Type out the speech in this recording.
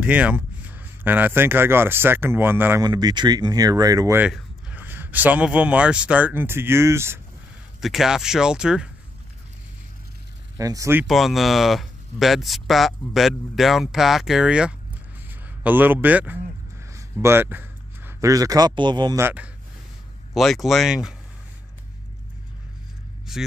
Him, and I think I got a second one that I'm going to be treating here right away. Some of them are starting to use the calf shelter and sleep on the bed down pack area a little bit, but there's a couple of them that like laying. See